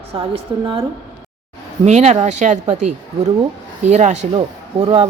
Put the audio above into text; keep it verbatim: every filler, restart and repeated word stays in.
సాగిస్తున్నారు. మీన రాశ్యాధిపతి గురువు ఈ రాశిలో పూర్వ.